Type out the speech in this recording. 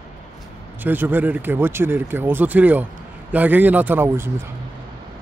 제 주변에 이렇게 멋진 이렇게 오스트리아 야경이 나타나고 있습니다.